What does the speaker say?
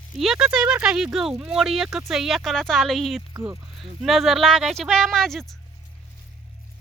एकच आहे बरं का ही गहू मोड एकच आहे, एकालाच आलं ही इतकं. नजर लागायची बाया माझीच.